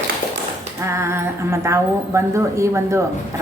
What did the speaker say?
ಅಮ್ಮ ತಾವು ಬಂದು ಈ ಒಂದು.